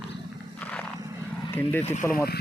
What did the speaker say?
తిండి తిప్పలు మొత్తం.